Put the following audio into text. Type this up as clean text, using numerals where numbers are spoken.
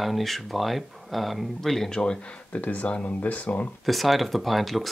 Brownish vibe. Really enjoy the design on this one. The side of the pint looks